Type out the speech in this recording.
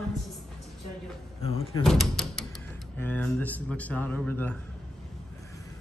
To show you. Oh, okay. And this looks out over the